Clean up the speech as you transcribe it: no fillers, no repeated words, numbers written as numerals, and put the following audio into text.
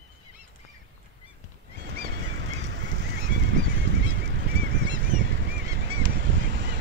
(no speech)